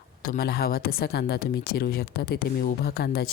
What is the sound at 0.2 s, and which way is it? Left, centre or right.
A woman's voice, left.